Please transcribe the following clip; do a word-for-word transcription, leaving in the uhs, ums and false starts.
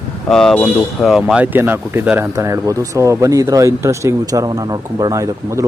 ಆ, ಒಂದು ಮಾಹಿತಿಯನ್ನು ಕೊಟ್ಟಿದ್ದಾರೆ ಅಂತಲೇ ಹೇಳ್ಬೋದು. ಸೊ ಬನ್ನಿ, ಇದರ ಇಂಟ್ರೆಸ್ಟಿಂಗ್ ವಿಚಾರವನ್ನು ನೋಡ್ಕೊಂಬರೋಣ. ಇದಕ್ಕೂ ಮೊದಲು.